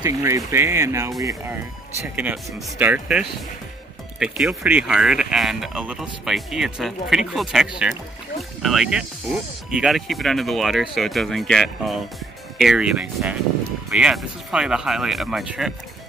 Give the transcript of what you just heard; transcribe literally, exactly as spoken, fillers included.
Stingray Bay, and now we are checking out some starfish. They feel pretty hard and a little spiky. It's a pretty cool texture. I like it. Ooh, you gotta keep it under the water so it doesn't get all airy, they said. But yeah, this is probably the highlight of my trip.